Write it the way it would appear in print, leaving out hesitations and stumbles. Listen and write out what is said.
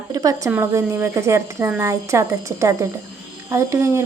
ഒരു പച്ചമുളക് എന്നിവയൊക്കെ ചേർത്തിട്ട് നന്നായി ചതച്ചിട്ട് അതിടുക. അതിട്ട് കഴിഞ്ഞ്.